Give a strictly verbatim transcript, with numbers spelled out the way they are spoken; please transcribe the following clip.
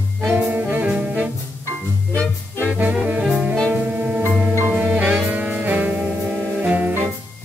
(no speech)